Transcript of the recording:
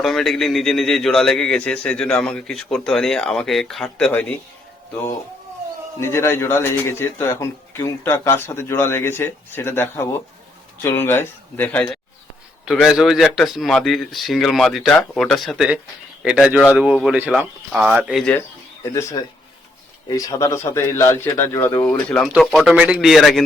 Automatically নিজে নিজেই জোড়া লেগে গেছে, সেই জন্য আমাকে কিছু করতে হয়নি, আমাকে খাটতে হয়নি। তো নিজেরাই জোড়া লেগে গেছে। তো এখন কোনটা কার সাথে জোড়া লেগেছে সেটা দেখাবো, চলুন গাইস দেখাই যায়। তো গাইস ওই যে একটা মাদি, সিঙ্গেল মাদিটা, ওটার সাথে এটা জোড়া দেবো বলেছিলাম। আর এই যে এদের সাথে এই সাদাটার সাথে এই লালচেটা জোড়া দেবো বলেছিলাম। তো অটোমেটিকলি এরা কিন্তু